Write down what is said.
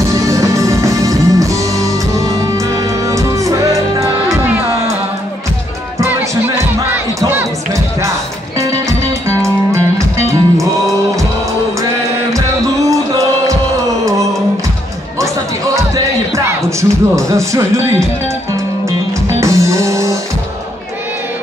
U ovom delu sveta proleća nema i to mi smeta. U ovo vreme ludo ostati ovde je pravo čudo. Da se čujem, ljudi.